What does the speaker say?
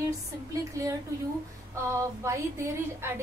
It's simply clear to you why there is